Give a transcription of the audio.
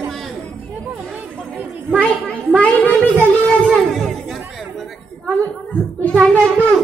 My name is Ali Hassan. I'm standard 2.